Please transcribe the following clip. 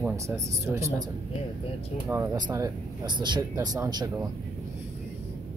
Ones. That's too expensive. Yeah, that too. No, that's not it. That's the unsugar one.